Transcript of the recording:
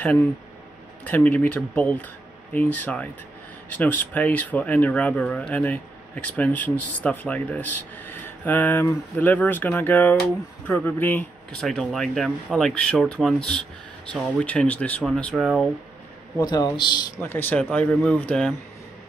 10 millimeter bolt inside. There's no space for any rubber or any expansions, stuff like this. The lever is gonna go probably, because I don't like them. I like short ones, so I will change this one as well. What else? Like I said, I removed the